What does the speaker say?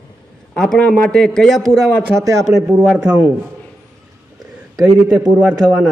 આપણા માટે કયા પુરાવા સાથે આપણે પુરવાર થવું, કઈ રીતે પુરવાર થવાના?